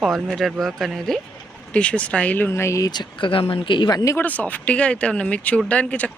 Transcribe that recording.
Fall mirror work అనేది tissue style ఉన్నాయి చక్కగా మనకి. ఇవన్నీ కూడా సాఫ్ట్గా అయితే ఉన్నాయి. మీకు చూడడానికి.